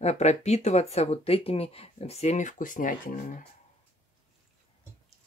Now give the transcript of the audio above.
пропитываться вот этими всеми вкуснятинами.